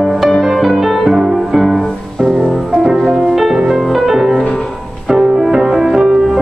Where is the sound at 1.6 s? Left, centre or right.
Centre.